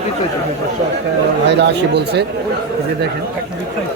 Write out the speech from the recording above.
দর্শক, ভাইরা আসি বলছে, এই যে দেখেন।